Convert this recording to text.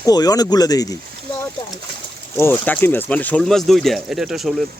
কই অনেকগুলো দেই দি। ও টাকি মাছ মানে শোল মাছ দুইটা, এটা একটা শোলের।